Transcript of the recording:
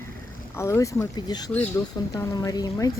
Але ось ми підійшли до фонтану Марії Медічі.